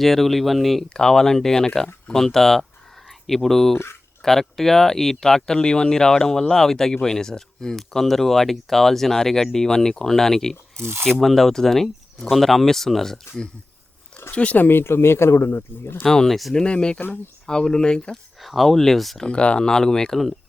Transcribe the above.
ఎరువులు ఇవన్నీ కావాలంటే కనుక కొంత ఇప్పుడు కరెక్ట్గా ఈ ట్రాక్టర్లు ఇవన్నీ రావడం వల్ల అవి తగ్గిపోయినాయి సార్. కొందరు వాటికి కావాల్సిన అరిగడ్డి ఇవన్నీ కొనడానికి ఇబ్బంది అవుతుందని కొందరు అమ్మేస్తున్నారు సార్. చూసిన మీ ఇంట్లో మేకలు కూడా ఉన్నట్లున్నాయి కదా? ఉన్నాయి సార్. ఎన్ని ఉన్నాయి మేకలు? ఆవులు ఉన్నాయి ఇంకా? ఆవులు లేవు సార్, ఒక 4 మేకలు ఉన్నాయి.